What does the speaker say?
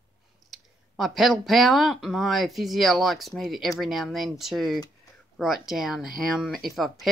My pedal power, my physio likes me to every now and then to write down how if I've